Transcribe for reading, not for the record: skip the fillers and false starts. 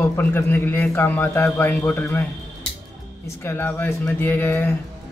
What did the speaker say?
Open करने के लिए काम आता है वाइन बोतल में। इसके अलावा इसमें दिए गए।